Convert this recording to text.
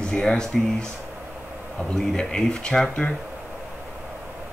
Ecclesiastes, I believe the 8th chapter.